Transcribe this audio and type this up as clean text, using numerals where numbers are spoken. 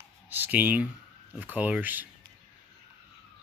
scheme of colors.